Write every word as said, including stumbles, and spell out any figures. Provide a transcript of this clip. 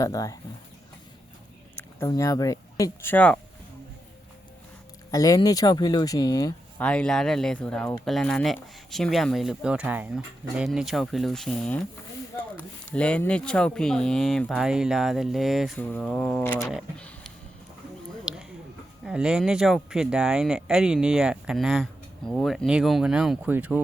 ထွက်သွားတယ်သုံးည break နှစ် ခြောက်အလဲနှစ် ခြောက်ဖြစ်လို့ရှိရင်ဘာတွေလာတဲ့လဲဆိုတာကိုကလန်ဒါနဲ့ရှင်းပြမယ်လို့ပြောထားတယ်နော်လဲနှစ် ခြောက်ဖြစ်လို့ရှိရင်လဲနှစ် ခြောက်ဖြစ်ရင်ဘာတွေလာတယ်လဲဆိုတော့တဲ့အလဲနှစ် ခြောက်ဖြစ်တိုင်းနဲ့အဲ့ဒီနေ့ကဂဏန်းဟိုတဲ့နေကုန်ဂဏန်းကိုခွေထိုး။